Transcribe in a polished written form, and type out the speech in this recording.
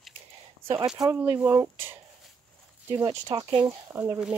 So I probably won't do much talking on the remaining.